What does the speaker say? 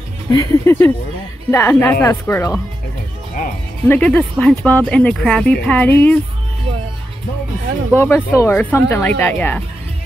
That's not Squirtle. Look at the SpongeBob and the Krabby Patties. What? Bulbasaur, something like that, yeah.